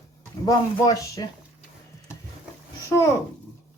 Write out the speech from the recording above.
Вам важче. Що?